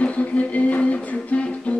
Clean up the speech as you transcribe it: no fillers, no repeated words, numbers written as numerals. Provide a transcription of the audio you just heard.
מתחת לעץ התות.